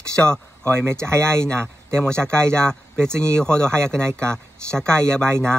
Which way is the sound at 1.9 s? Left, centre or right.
Centre.